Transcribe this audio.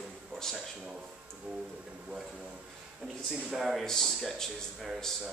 Or a section of the wall that we're going to be working on. And you can see the various sketches, the various